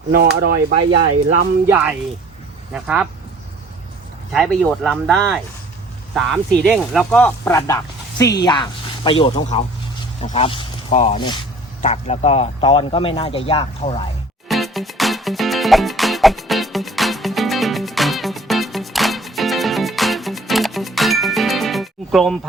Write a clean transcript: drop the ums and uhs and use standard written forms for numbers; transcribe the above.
หน่ออร่อยใบใหญ่ลำใหญ่ นะครับ ใช้ประโยชน์ลำได้3 4เด้งแล้วก็ประดับ 4 อย่างประโยชน์ของเขา นะครับก็นี่ตัดแล้วก็ตอนก็ไม่น่าจะยากเท่าไหร่ กลม